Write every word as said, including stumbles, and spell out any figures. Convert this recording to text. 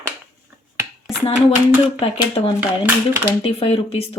ನಾನು ಒಂದು ಪ್ಯಾಕೆಟ್ ತೊಗೊತಾ ಇದ್ದೀನಿ. ಇದು twenty five rupees.